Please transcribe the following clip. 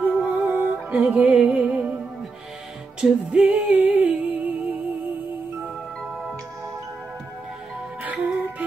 Wanna give to thee.